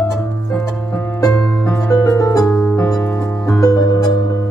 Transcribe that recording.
(no speech)